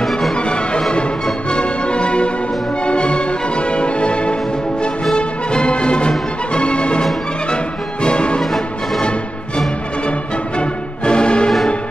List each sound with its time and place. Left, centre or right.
0.0 s music: centre
0.4 s music: left
8.4 s music: centre
10.6 s music: left